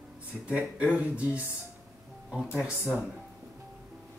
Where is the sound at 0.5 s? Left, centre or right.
Centre.